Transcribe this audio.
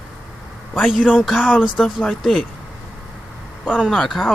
Why you don't call and stuff like that? Why don't I call?